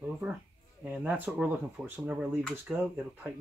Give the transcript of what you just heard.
Over, and that's what we're looking for. So whenever I leave this go, it'll tighten.